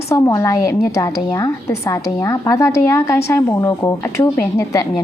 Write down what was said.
စောမွန်လာရဲ့မေတ္တာတရား၊သစ္စာတရား၊ဘာသာတရားကိုင်းဆိုင်ပုံတို့ကိုအထူးပင်နှစ်သက်မြတ်